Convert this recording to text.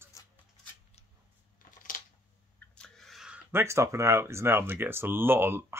Next up is an album that gets a lot of